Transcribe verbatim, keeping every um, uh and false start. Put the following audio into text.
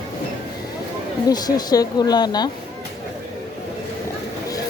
বিশেষ এগুলা না।